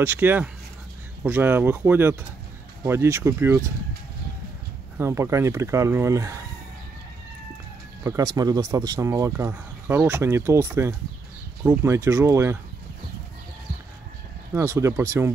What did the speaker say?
Молочке уже выходят, водичку пьют. А пока не прикармливали. Пока смотрю, достаточно молока. Хорошие, не толстые, крупные, тяжелые. А, судя по всему,